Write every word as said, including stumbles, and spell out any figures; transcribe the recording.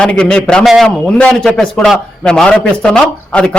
దానికి మీ ప్రమేయం ఉంది అని చెప్పేసి కూడా మేము ఆరోపిస్తున్నాం. అది.